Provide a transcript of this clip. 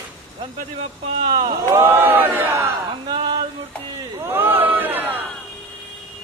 Ganpati Bappa, Mangal Murthy.